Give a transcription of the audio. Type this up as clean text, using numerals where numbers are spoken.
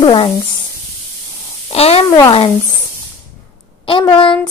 Ambulance, ambulance, ambulance.